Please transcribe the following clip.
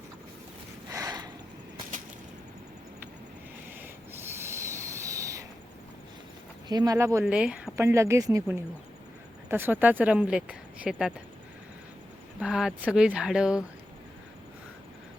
हे मला बोलले आपण लगेच निघून येऊ. आता स्वतःच रमलेत शेतात, भात, सगळी झाडं.